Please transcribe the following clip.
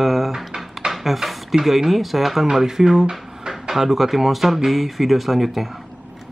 F3 ini saya akan mereview Ducati Monster di video selanjutnya.